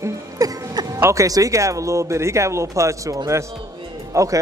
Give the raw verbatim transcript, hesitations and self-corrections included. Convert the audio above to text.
Okay, so he can have a little bit. He can have a little pudge to him. That's okay.